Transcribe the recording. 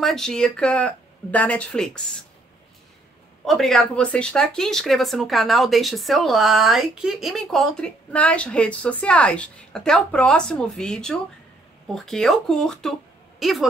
Uma dica da Netflix. Obrigado por você estar aqui, inscreva-se no canal, deixe seu like e me encontre nas redes sociais. Até o próximo vídeo, porque eu curto e você.